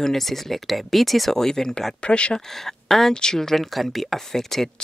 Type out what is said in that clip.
Illnesses like diabetes or even blood pressure, and children can be affected.